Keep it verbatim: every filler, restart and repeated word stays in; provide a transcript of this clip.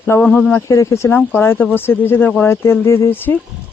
লবণ হলুদ মাখিয়ে রেখেছিলাম, কড়াইতে বসিয়ে দিয়েছি। কড়াই তেল দিয়ে দিয়েছি।